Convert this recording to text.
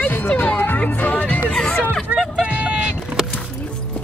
This is so cryptic.